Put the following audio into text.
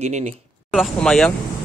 Gini nih. Lah lumayan.